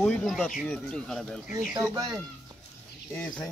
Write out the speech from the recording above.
کوئی ݙوندا تھی ویسی۔ اے سئیں۔